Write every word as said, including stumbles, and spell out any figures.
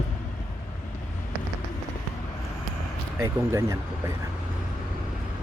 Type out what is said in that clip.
Eh kung ganyan po kaya.